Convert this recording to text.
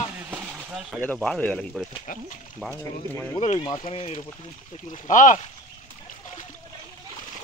আগে তো বার হয়ে গেল কি করে? বার হয়ে গেল। ওদের ওই মাঝখানে এর উপর থেকে। হ্যাঁ।